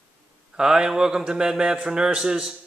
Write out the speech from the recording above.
Hi, and welcome to MedMap for Nurses.